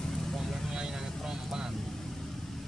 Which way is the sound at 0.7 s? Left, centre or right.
Centre.